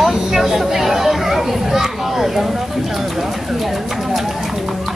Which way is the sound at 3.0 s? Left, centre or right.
Centre.